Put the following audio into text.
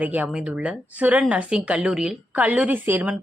அருகே அமைந்துள்ள சுரன் நர்சிங் கல்லூரியில் கல்லூரி சேர்மன்.